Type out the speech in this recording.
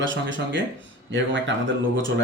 সঙ্গে সঙ্গে এরকম একটা আমাদের লোগো চলে।